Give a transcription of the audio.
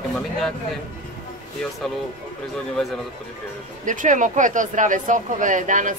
Malinjake i ostalu proizvodnju vezanu za poljoprivredu. Da čujemo koje to zdrave sokove danas.